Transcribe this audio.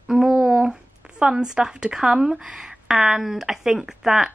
More fun stuff to come, and I think that